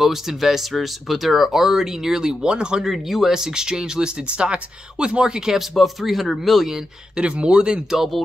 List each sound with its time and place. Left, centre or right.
0.0 s speech: centre; by 2.8 s right
2.8 s speech: centre
5.6 s speech: centre
7.2 s speech: right